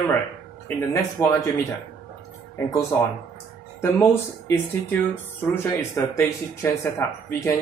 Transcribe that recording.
In the next 100 meters, and goes on. The most effective solution is the daisy chain setup. We can